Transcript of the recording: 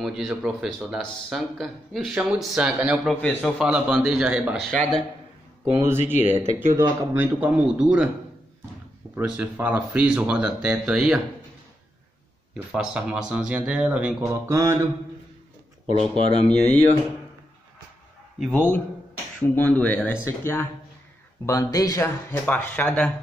Como diz o professor da Sanca, eu chamo de Sanca, né? O professor fala bandeja rebaixada com luz direta. Aqui eu dou um acabamento com a moldura. O professor fala friso, roda teto aí, ó. Eu faço a armaçãozinha dela, vem colocando. Coloco o araminho aí, ó. E vou chumbando ela. Essa aqui é a bandeja rebaixada.